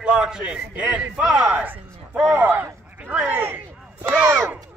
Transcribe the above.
Launching in 5, 4, 3, 2.